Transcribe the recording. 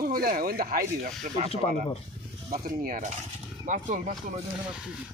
ওই হাই দি। একটু পানি ভর। বাচ্চা নিয়ে আরা মাছ তোল, মাছ তোল, ওই ধরনের মাছ তুল।